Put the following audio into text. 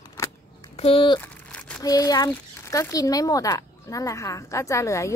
คือ พยายามก็กินไม่หมดอ่ะนั่นแหละค่ะก็จะเหลืออยู่